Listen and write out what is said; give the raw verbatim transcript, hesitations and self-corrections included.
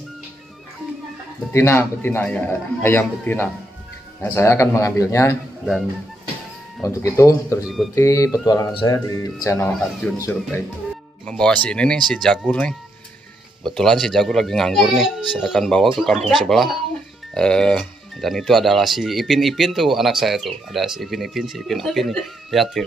Betina, betina ya, ayam betina. Nah, saya akan mengambilnya dan untuk itu terus ikuti petualangan saya di channel Arjun Survey. Membawa si ini nih, si Jagur nih. Kebetulan si Jagur lagi nganggur nih. Saya akan bawa ke kampung sebelah. Eh, dan itu adalah si Ipin Ipin tuh anak saya tuh. Ada si Ipin Ipin, si Ipin Ipin nih. Lihat tuh.